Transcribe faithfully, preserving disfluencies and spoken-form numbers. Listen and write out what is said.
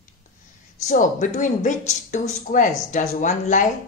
So, between which two squares does one lie?